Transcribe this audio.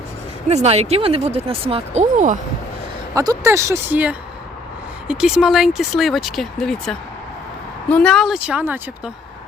Не знаю, які вони будуть на смак. О, а тут теж щось є. Якісь маленькі сливочки, дивіться. Ну, не алича, начебто.